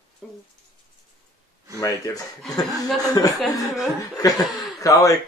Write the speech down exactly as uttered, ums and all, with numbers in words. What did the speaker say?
Make it. Not understandable. How I.